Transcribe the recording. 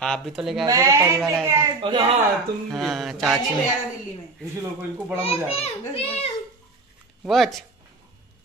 आप भी तो लेके आए थे, पहली बार आए थे। अच्छा हाँ, तुम। हाँ चाची। दिल्ली में इसी लोगों को इनको बड़ा मजा आया। What?